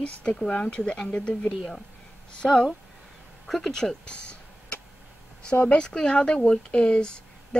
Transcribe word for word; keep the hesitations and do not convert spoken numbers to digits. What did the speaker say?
Stick around to the end of the video. So, Cricut Chirps. So basically how they work is the